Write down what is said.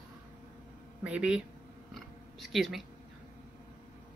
Maybe. Excuse me.